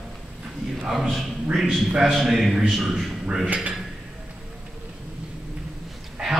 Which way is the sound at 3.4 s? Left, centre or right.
Right.